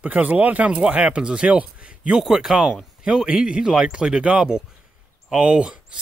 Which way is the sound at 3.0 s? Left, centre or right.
Centre.